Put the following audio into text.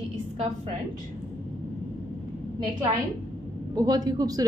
इसका front neckline बहुत ही खूबसूरत।